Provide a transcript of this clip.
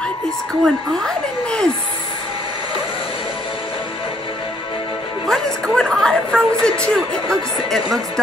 What is going on in this? What is going on in Frozen 2? It looks